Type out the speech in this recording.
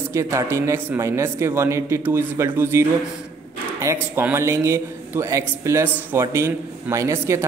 के 13x minus के 182 is equal to 0। X common लेंगे तो x plus 14 minus के।